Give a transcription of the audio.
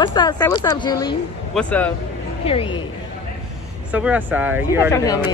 What's up? Say what's up, Julie. What's up? Period. So we're outside. You already know.